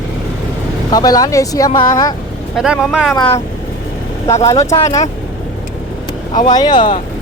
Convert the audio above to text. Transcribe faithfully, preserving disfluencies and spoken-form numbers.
เข้าไปร้านเอเชียมาฮะ ไปได้มาม่ามา หลากหลายรสชาตินะ เอาไว้เออ